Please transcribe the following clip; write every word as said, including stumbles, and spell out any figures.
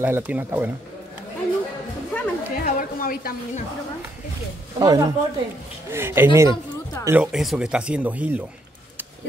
La gelatina está buena. Ay, no. Tiene sabor como a vitamina. Está bueno. Ey, mire, lo, eso que está haciendo Gilo.